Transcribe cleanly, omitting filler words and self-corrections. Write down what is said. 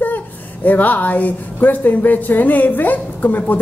E vai, questo invece è neve, come potete.